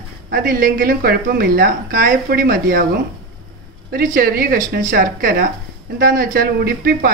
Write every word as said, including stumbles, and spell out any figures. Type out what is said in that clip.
അതില്ലെങ്കിലും കുഴപ്പമില്ല, കായപ്പൊടി മതിയാകും. ഒരു ചെറിയ കഷ്ണം ശർക്കര. എന്താണെന്ന് വെച്ചാൽ ഉടുപ്പി.